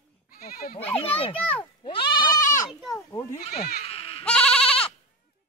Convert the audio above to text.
ठीक है। वो ठीक है।